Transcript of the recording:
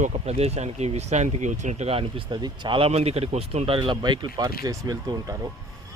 ఒక ప్రదేశానికి విశ్రాంతికి వచ్చినట్టుగా అనిపిస్తుంది. చాలామంది ఇక్కడికి వస్తుంటారు, ఇలా బైకులు పార్క్ చేసి వెళ్తూ ఉంటారు.